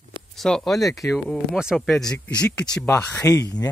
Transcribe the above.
Só olha aqui, eu mostro o pé de Jequitibá Rei, né?